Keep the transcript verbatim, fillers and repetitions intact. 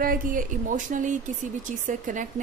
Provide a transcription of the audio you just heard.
रहा है कि ये इमोशनली किसी भी चीज़ से कनेक्ट।